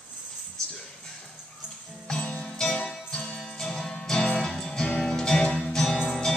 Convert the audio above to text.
Let's do it.